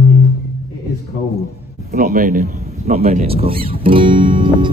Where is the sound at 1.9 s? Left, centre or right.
Right.